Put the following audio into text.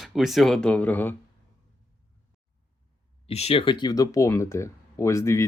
Усього доброго. І ще хотів доповнити. Ось дивіться.